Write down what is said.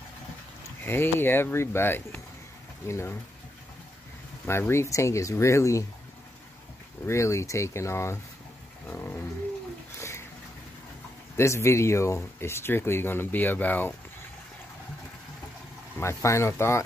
Hey everybody, you know, my reef tank is really, really taking off. This video is strictly going to be about my final thoughts.